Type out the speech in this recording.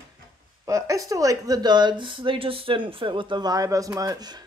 But I still like the duds. They just didn't fit with the vibe as much.